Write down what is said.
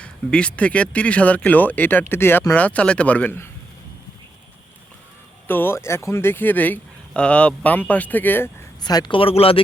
20 থেকে 30 হাজার কিলো এই টায়ারটি দিয়ে আপনারা চালাতে পারবেন। তো এখন দেখিয়ে দেই বাম পাশ থেকে সাইড কভারগুলো।